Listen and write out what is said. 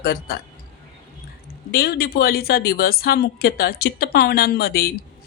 करतात. देव दीपावलीचा दिवस हा मुख्यतः चित्तपावनांमध्ये.